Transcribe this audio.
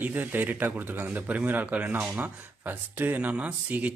இதை டைரெக்டாக கொடுத்துருக்காங்க. இந்த பிரைமரி ஆல்கஹால் என்ன ஆகும்னா, ஃபஸ்ட்டு என்னன்னா CH.